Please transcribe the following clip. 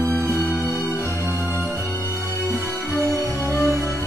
(no speech)